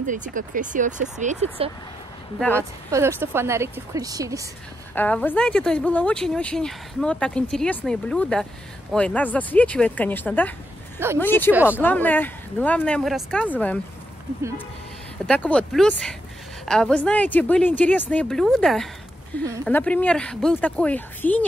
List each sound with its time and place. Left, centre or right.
0.0 s speech: right
2.5 s a woman's voice: centre
4.9 s a woman's voice: centre
11.5 s a woman's voice: centre
11.8 s a woman's voice: centre
15.2 s a woman's voice: centre